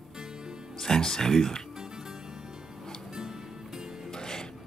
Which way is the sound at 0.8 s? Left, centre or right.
Centre.